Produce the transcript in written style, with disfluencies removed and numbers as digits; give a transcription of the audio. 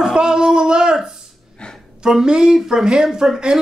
Follow alerts from me, from him, from any.